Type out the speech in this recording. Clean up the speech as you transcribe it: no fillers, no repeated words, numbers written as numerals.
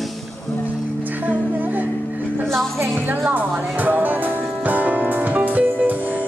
ร้องเพลงนี้แล้วหล่อเลยอะ